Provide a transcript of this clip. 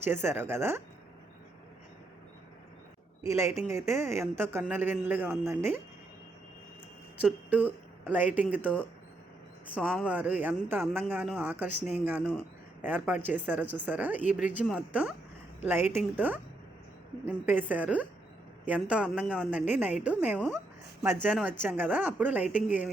చేశారో కదా. ఈ లైటింగ్ అయితే ఎంతో కన్నుల విందులుగా ఉందండి. చుట్టూ లైటింగ్తో స్వామివారు ఎంత అందంగాను ఆకర్షణీయంగాను ఏర్పాటు చేశారో చూసారా. ఈ బ్రిడ్జ్ మొత్తం లైటింగ్తో నింపేశారు. ఎంతో అందంగా ఉందండి. నైటు మేము మధ్యాహ్నం వచ్చాం కదా, అప్పుడు లైటింగ్ ఏమి.